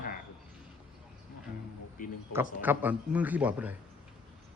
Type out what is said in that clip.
5 ปี 1 กับอันมือคีย์บอร์ดผู้ใด